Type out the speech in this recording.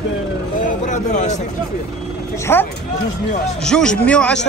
شحال؟ جوج ب 110. جوج ب 110.